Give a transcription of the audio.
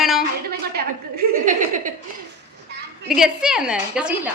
ആണോ? ഇത് ഗസ് ചെയ്യുന്നേ?